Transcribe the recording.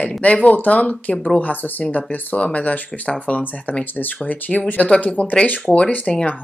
Daí voltando, quebrou o raciocínio da pessoa, mas eu acho que eu estava falando certamente desses corretivos. Eu tô aqui com três cores, tem a